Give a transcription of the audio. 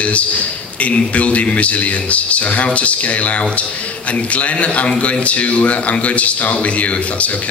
In building resilience, so how to scale out. And Glenn, I'm going to start with you, if that's okay.